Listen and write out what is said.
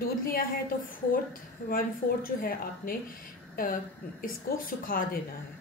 दूध लिया है तो 1/4 जो है आपने इसको सुखा देना है।